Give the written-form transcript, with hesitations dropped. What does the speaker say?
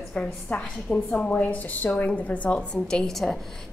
It's very static in some ways, just showing the results and data.